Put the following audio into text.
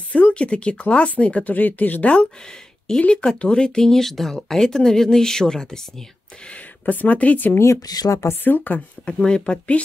Посылки такие классные, которые ты ждал или которые ты не ждал. А это, наверное, еще радостнее. Посмотрите, мне пришла посылка от моей подписчицы.